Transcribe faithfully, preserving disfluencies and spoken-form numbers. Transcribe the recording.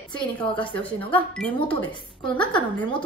次に乾かしてほしいのが根元です。この中の根元。